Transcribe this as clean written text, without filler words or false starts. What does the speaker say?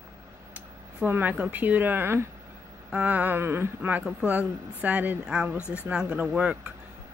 For my computer, MicoPlug decided I was just not gonna work.